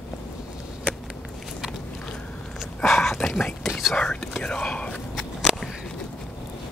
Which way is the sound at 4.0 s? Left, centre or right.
Centre.